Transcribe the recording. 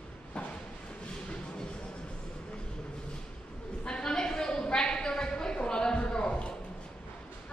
And can I make a real little bracket there right quick, or will I let her go?